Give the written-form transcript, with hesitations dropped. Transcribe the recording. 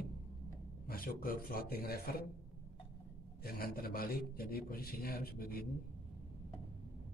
Masuk ke floating lever, jangan terbalik, jadi posisinya harus begini.